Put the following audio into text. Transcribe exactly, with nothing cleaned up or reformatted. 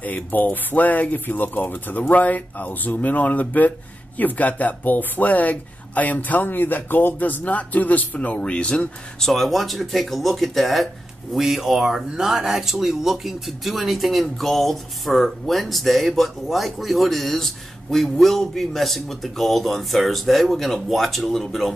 A bull flag. If you look over to the right, I'll zoom in on it a bit. You've got that bull flag. I am telling you that gold does not do this for no reason. So I want you to take a look at that. We are not actually looking to do anything in gold for Wednesday, but likelihood is we will be messing with the gold on Thursday. We're gonna watch it a little bit on